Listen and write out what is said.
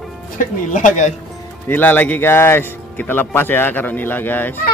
Cek nila guys. Nila lagi guys. Kita lepas ya karena nila guys.